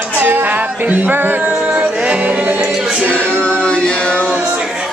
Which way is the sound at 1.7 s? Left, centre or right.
Right.